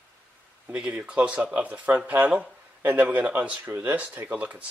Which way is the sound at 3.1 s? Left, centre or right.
Centre.